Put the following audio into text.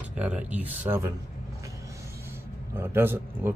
It's got an E7. Doesn't look